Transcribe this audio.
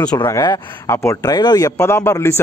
சொல்கிறாங்க. அப்போ ட்ரெய்லர் எப்போ தான் ரிலீஸ்?